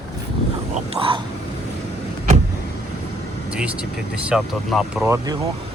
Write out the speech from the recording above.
Опа. 251 пробігу.